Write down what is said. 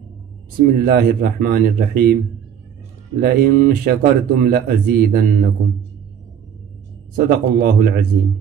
بسم الله الرحمن الرحيم. لئن شكرتم لأزيدنكم. صدق الله العظيم.